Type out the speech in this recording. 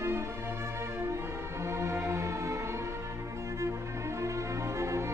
(no speech)